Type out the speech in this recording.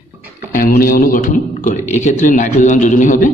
Ammonia অণু গঠন করে। এক্ষেত্রে নাইট্রোজেন যোজনী হবে।